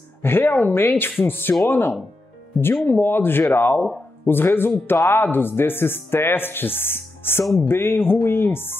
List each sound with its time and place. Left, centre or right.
0.2 s speech: left